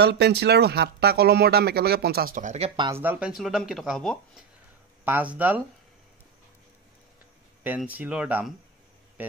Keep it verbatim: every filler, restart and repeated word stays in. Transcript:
Pencil আৰু সাতটা কলমৰ দাম একেলগে পঞ্চাছ টকা। গতিকে পাঁচডাল পেঞ্চিলৰ দাম কেইটকা হ'ব? পাঁচডাল পেঞ্চিলৰ দাম।